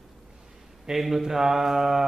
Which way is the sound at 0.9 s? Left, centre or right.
Centre.